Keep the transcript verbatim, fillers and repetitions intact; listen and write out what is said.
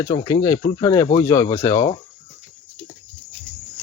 좀 굉장히 불편해 보이죠? 보세요.